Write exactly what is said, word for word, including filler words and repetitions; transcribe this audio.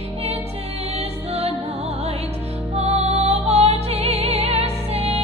It is the night of our dear.